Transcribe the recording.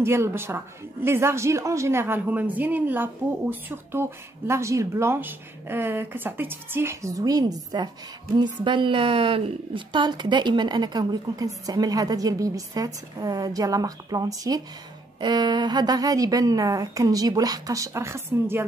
ديال البشرة. Les argiles en général هما مزيانين la peau، و surtout l'argile blanche كتعطي تفتيح زوين بزاف. بالنسبة للطالك دائما أنا كنقول لكم كنستعمل هذا ديال بيبيسات ديال la marque Plantier. هذا غالبا كنجيبو لحقاش ارخص من ديال.